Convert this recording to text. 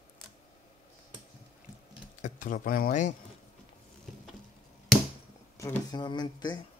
Esto lo ponemos ahí provisionalmente.